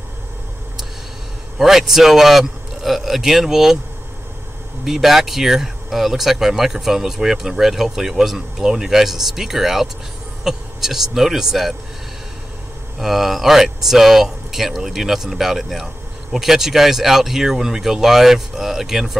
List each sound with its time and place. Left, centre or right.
1.6 s speech: centre
4.8 s speech: centre
13.0 s speech: centre